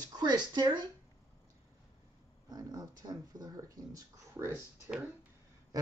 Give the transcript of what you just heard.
Chris Terry. 9 of 10 for the Hurricanes, Chris Terry.